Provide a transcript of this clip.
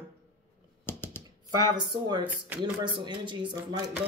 Five of Swords, universal energies of light, love.